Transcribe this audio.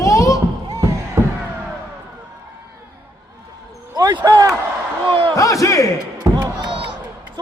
어이샤! 다시.